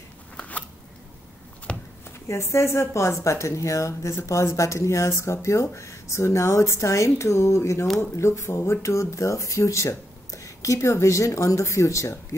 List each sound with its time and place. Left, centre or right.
0.4 s scissors: left
1.7 s a sound: centre
2.2 s speech: left